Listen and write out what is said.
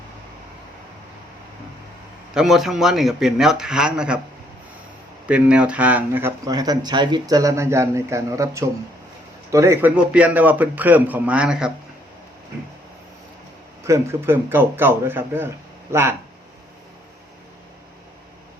ทั้งหมดทั้งมวลนี่ก็เป็นแนวทางนะครับ เป็นแนวทางนะครับขอให้ท่านใช้วิจารณญาณในการรับชม ตัวเลขเพิ่นบ่เปลี่ยนแต่ว่าเพิ่นเพิ่มเข้ามานะครับ เพิ่มคือเพิ่ม99นะครับเด้อล่าง